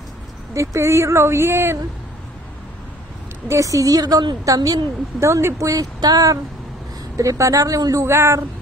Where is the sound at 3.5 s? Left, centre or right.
Right.